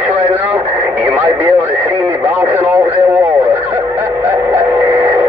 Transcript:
Right now, you might be able to see me bouncing off that water.